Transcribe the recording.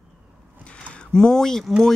Muy, muy